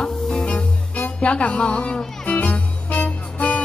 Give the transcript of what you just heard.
不要感冒。